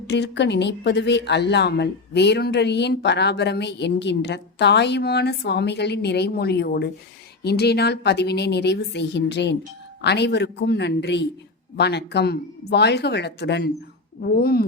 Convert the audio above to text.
நினைப்பதுவே அல்லாமல் வேறொன்றறியேன் பராபரமே என்கின்ற தாயுமான சுவாமிகளின் நிறைமொழியோடு இன்றைய நாள் பதிவினை நிறைவு செய்கின்றேன். அனைவருக்கும் நன்றி, வணக்கம், வாழ்க வளத்துடன். ஓம்.